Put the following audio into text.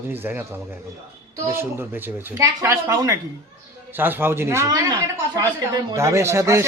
জিনিস দেয় না তো আমাকে এখন। তো বেশ সুন্দর বেছে বেছে। দেখো শ্বাস পাও নাকি? শ্বাস ফাও জিনিস। না, না, একটা কথা বলতে দাও। ডাবের সাথে।